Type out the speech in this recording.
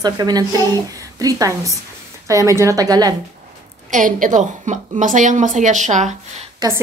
Kami ng 3 times. Kaya medyo natagalan. And ito, masayang masaya siya kasi.